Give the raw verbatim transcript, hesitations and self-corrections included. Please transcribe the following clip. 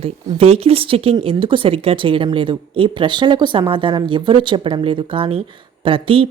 Vehicles checking ఎందుకు సరిగ్గా చేయడం లేదు? ఈ ప్రశ్నలకు సమాధానం ఎవ్వరూ చెప్పడం లేదు. కానీ ప్రతి.